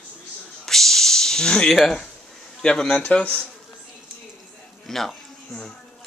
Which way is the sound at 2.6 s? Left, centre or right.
Centre.